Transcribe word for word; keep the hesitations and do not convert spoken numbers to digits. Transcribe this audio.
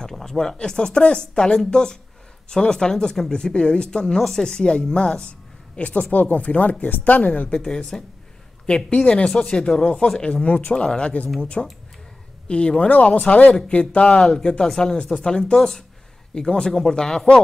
Más. Bueno, estos tres talentos son los talentos que en principio yo he visto. No sé si hay más. Estos puedo confirmar que están en el P T S, que piden esos siete rojos. Es mucho, la verdad que es mucho. Y bueno, vamos a ver qué tal, qué tal salen estos talentos y cómo se comportan en el juego.